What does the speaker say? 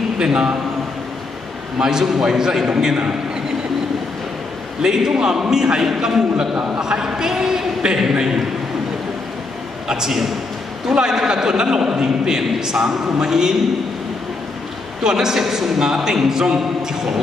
Penga maizum huai zah in hong en a, leitunga mihai ka muh lakah a hai penpen na hi, a ci a. Tulaitakah tua na lawh ding pen 3000 ahi in, tua na sep sum nga teng zong kikhol